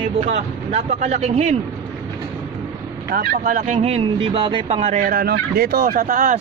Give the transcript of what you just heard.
Buka, napakalaking hin. Napakalaking hin, hindi bagay pangarera, no? Dito sa taas.